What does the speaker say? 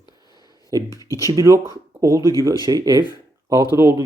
2 blok olduğu gibi şey ev. 6'da olduğu.